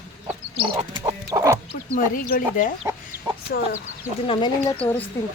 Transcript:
ಪುಟ್ ಪುಟ್ ಮರಿಗಳಿದೆ. So ಇದನ್ನ ಮೇಲಿಂದ ತೋರಿಸ್ತೀನಿ.